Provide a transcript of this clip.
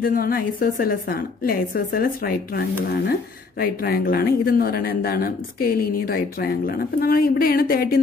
ഇതെന്ന് പറഞ്ഞാൽ ഐസോസെലസ് ആണ് അല്ലേ? Isosceles right triangle ആണ്, റൈറ്റ് ട്രയാങ്കിൾ ആണ്. ഇതെന്ന് പറയുന്നത് എന്താണ്? സ്കെയിലീനി റൈറ്റ് ട്രയാങ്കിൾ ആണ്. അപ്പം നമ്മൾ ഇവിടെയാണ് 30.